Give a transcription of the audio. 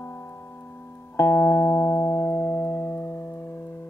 (no speech)